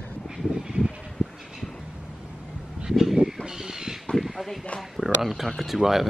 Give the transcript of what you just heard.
We're on Cockatoo Island.